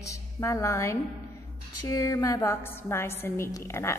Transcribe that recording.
My line to my box nice and neatly. And I